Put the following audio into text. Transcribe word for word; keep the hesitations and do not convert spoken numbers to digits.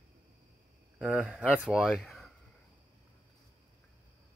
Uh, that's why.